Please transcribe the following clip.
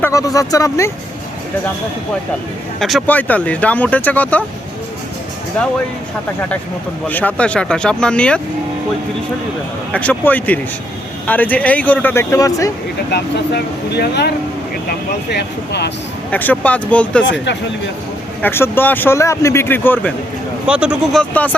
কত চাচ্ছেন আপনি? এটা দাম চাচ্ছে 45। 145। দাম উঠেছে কত? এটা ওই 27-28 মতন বলে। 27-28। আপনার নিয়ত? 35 হলেই বেচা যাবে। 135। আর এই যে এই গরুটা দেখতে পাচ্ছি, এটা দাম চাচ্ছে 20,000, এর দাম বলছে 105। 105 বলতেছে। 10টা হলে বেচবো। 110 হলে আপনি বিক্রি করবেন। কতটুকু গোস্ত আছে?